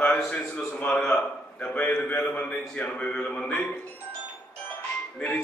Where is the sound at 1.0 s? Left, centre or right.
Centre.